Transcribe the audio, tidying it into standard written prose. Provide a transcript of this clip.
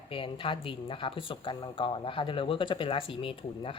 เป็นธาตุดินนะคะพฤษภกันย์มังกรนะคะ The Lover ก็จะเป็นราศีเมถุนนะคะ